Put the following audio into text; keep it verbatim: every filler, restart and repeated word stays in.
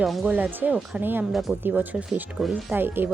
জঙ্গল আছে, ওখানেই আমরা প্রতি বছর ফিস্ট করি। তাই।